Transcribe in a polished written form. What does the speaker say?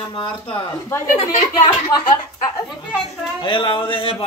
Marta. Vaya, niña Marta. Ahí al lado de.